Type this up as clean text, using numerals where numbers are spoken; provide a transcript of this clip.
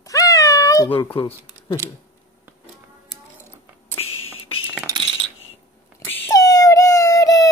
It's a little closer.